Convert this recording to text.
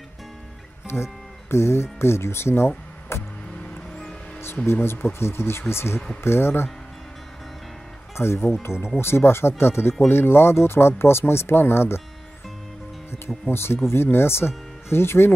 Perdi o sinal. Subir mais um pouquinho aqui, deixa eu ver se recupera. Aí voltou. Não consigo baixar tanto. Eu decolei lá do outro lado, próximo à esplanada. Aqui eu consigo vir nessa. A gente vem no